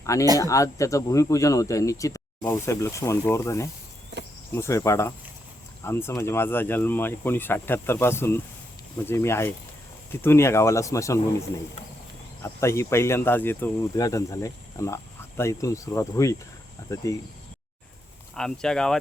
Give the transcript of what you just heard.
आणि आज त्याचं भूमिपूजन होतं आहे निश्चित. भाऊसाहेब लक्ष्मण गोवर्धन आहे, मुसळेपाडा. आमचं म्हणजे माझा जन्म 1978पासून म्हणजे मी आहे तिथून या गावाला स्मशानभूमीच नाही. आत्ता ही पहिल्यांदा आज येतो उद्घाटन झालं आहे आणि आत्ता इथून सुरुवात होईल आता ती. आमच्या गावात.